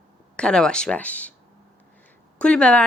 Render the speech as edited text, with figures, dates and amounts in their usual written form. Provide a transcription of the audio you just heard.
Karabaş ver. Kulübe ver.